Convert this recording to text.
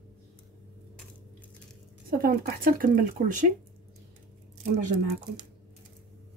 صافي غنبقى حتى نكمل كلشي ونرجع معكم.